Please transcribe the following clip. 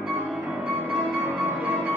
(no speech)